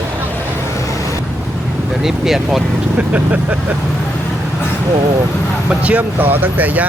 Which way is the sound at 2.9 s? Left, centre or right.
Right.